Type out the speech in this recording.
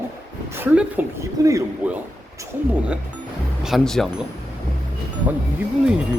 플랫폼 2분의 1은 뭐야? 처음 보네? 반지하인가? 아니 2분의 1이.